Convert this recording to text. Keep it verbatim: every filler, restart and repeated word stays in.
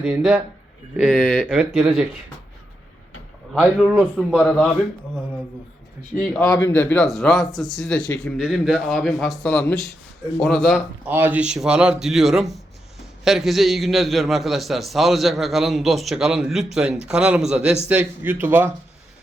Geldiğinde e, evet gelecek. Hayırlı uğurlu olsun bu arada abim. Allah razı olsun. Teşekkür İyi, abim de biraz rahatsız, sizi de çekim dedim de abim hastalanmış. Ona da acil şifalar diliyorum. Herkese iyi günler diliyorum arkadaşlar. Sağlıcakla kalın, dostça kalın. Lütfen kanalımıza destek, YouTube'a.